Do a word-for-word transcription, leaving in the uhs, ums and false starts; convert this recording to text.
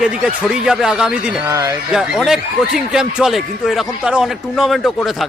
এদিকে ছড়িয়ে যাবে আগামী দিনে। হ্যাঁ, এটা যে অনেক কোচিং ক্যাম্প চলে, কিন্তু এরকম তারা অনেক টুর্নামেন্টও করে থাকে।